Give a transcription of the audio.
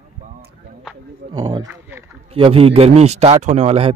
और कि अभी गर्मी स्टार्ट होने वाला है।